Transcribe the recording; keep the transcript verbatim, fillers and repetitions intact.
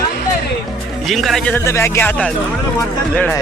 Gym करायची असेल तर बॅग घ्या हातात, जड आहे.